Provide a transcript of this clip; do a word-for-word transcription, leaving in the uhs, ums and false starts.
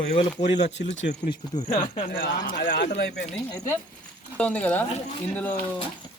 ఎవరు పోరీలు వచ్చిళ్ళు పులిసి పెట్టు. అది ఆటలు అయిపోయింది. అయితే ఉంది కదా ఇందులో.